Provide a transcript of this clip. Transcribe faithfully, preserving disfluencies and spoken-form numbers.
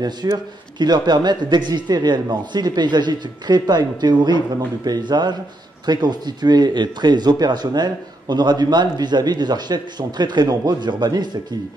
Bien sûr, qui leur permettent d'exister réellement. Si les paysagistes ne créent pas une théorie vraiment du paysage, très constituée et très opérationnelle, on aura du mal vis-à-vis des architectes qui sont très très nombreux, des urbanistes qui